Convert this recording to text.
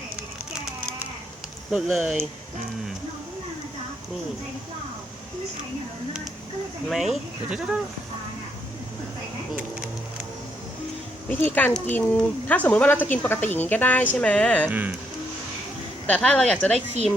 หลุดเลย อืม นี่เห็นไหม เดี๋ยวเดี๋ยวเดี๋ยว นี่วิธีการกิน ถ้าสมมติว่าเราจะกินปกติอย่างนี้ก็ได้ใช่ไหม อืม แต่ถ้าเราอยากจะได้ครีม